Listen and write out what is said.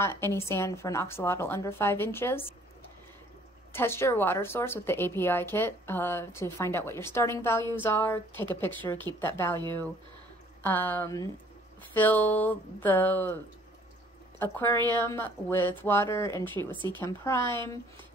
Any sand for an axolotl under 5 inches. Test your water source with the API kit to find out what your starting values are. Take a picture, keep that value. Fill the aquarium with water and treat with Seachem Prime.